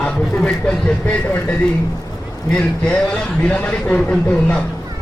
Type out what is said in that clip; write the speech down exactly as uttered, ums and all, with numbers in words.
ఆ బుక్కు పెట్టుకొని చెప్పేటువంటిది మీరు కేవలం వినమని కోరుకుంటూ ఉన్నాం.